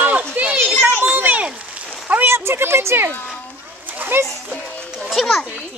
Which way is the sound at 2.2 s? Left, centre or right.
Right.